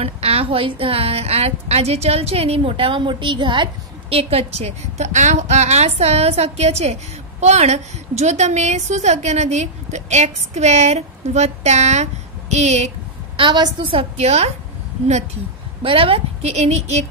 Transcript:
આ હોય, આ જે ચલ છે એની મોટામાં મોટી ઘાત એક જ છે, તો આ શક્ય છે. પણ જો તમે શું શક્ય નથી? તો એક્સ સ્ક્વેર વત્તા એક, આ વસ્તુ શક્ય નથી, બરાબર? કે એની એક.